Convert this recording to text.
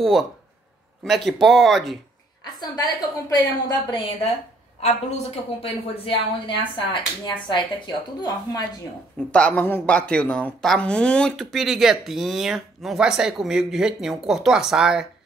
Como é que pode? A sandália que eu comprei na mão da Brenda. A blusa que eu comprei, não vou dizer aonde, nem a saia, tá aqui, ó. Tudo arrumadinho, ó. Não tá, mas não bateu, não. Tá muito piriguetinha. Não vai sair comigo de jeito nenhum. Cortou a saia.